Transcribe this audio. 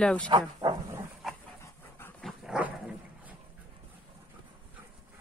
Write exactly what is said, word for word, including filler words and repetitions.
واش كان.